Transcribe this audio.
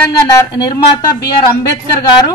నిర్మాత బిఆర్ అంబేద్కర్ గారు.